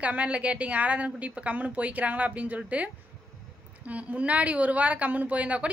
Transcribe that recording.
கமெண்டில் கேட்டிங்க, ஆராதனை குட்டி இப்போ கம்முன்னு போய்க்கிறாங்களா அப்படின்னு சொல்லிட்டு. முன்னாடி ஒரு வாரம் கம்முன்னு போயிருந்தா கூட.